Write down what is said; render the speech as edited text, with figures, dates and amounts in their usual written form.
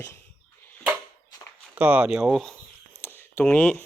ก็เดี๋ยว ตรงนี้